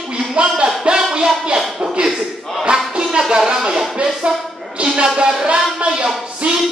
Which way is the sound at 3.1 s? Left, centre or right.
Centre.